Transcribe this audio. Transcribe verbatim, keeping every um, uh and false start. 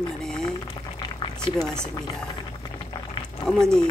만에 집에 왔습니다. 어머니.